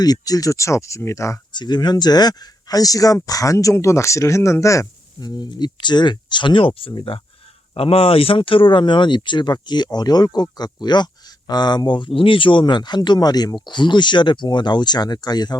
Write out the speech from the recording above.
입질조차 없습니다. 지금 현재 1시간 반 정도 낚시를 했는데 입질 전혀 없습니다. 아마 이 상태로라면 입질 받기 어려울 것 같고요. 뭐 운이 좋으면 한두 마리 뭐 굵은 씨알의 붕어 나오지 않을까 예상.